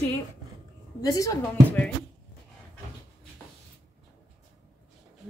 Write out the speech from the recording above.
See, this is what Rommie's wearing.